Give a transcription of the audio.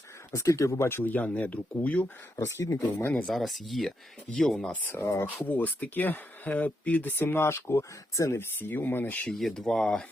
Оскільки ви бачили, я не друкую, розхідники у мене зараз є. Є у нас хвостики під сімнашку. Це не всі. У мене ще є два.